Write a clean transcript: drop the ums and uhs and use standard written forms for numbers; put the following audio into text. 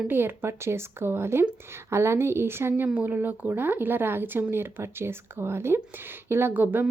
ఏర్పాటు చేసుకోవాలి. అలానే ఈశాన్య మూలలో కూడా ఇలా రాగి చెంబుని ఏర్పాటు చేసుకోవాలి. ఇలా గొబ్బెమ్మ.